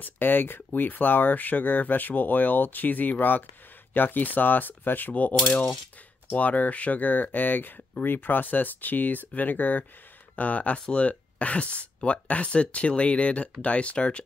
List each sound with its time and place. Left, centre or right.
0.0 s speech: left
6.3 s speech: left